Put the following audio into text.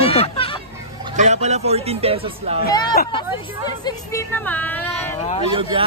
Kaya pala 14 pesos lang. Kaya 16 naman. Rio.